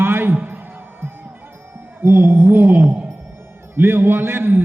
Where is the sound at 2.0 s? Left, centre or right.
Right.